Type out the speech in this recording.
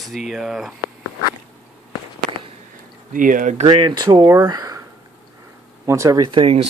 The Grantor. Once everything's